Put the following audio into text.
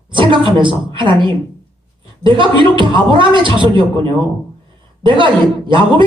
생각하면서 하나님, 내가 이렇게 아브라함의 자손이었군요. 내가 야곱의